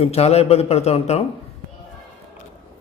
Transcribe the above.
మేము చాలా ఇబ్బంది పడుతూ ఉంటాం.